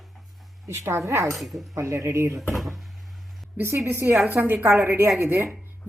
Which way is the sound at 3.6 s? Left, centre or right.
Right.